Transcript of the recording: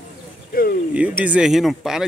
E o bezerrinho não para.